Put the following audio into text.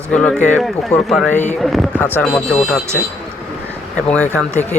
মাছগুলোকে পুকুর পাড়েই খাঁচার মধ্যে উঠাচ্ছে এবং এখান থেকে।